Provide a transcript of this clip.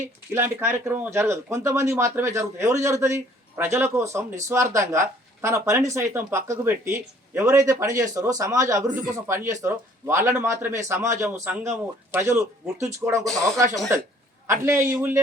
ఇలాంటి కార్యక్రమం జరగదు. కొంతమంది మాత్రమే జరుగుతుంది. ఎవరు జరుగుతుంది? ప్రజల కోసం నిస్వార్థంగా తన పనిని సైతం పక్కకు పెట్టి ఎవరైతే పని చేస్తారో, సమాజ అభివృద్ధి కోసం పని చేస్తారో వాళ్ళను మాత్రమే సమాజము, సంఘము, ప్రజలు గుర్తుంచుకోవడం కోసం అవకాశం ఉంటుంది. అట్లే ఈ ఊళ్ళో.